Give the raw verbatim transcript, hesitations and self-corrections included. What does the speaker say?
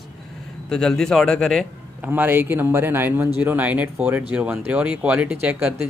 तो जल्दी से ऑर्डर करें, हमारा एक ही नंबर है nine one zero nine eight four eight zero one three. और ये क्वालिटी चेक करते।